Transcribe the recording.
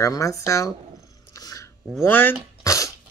Of myself. One,